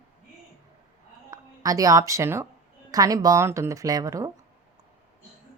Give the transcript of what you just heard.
అది ఆప్షను, కానీ బాగుంటుంది ఫ్లేవరు.